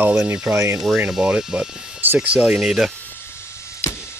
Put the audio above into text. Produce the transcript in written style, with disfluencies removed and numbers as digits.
Then you probably ain't worrying about it, but 6 cell you need to.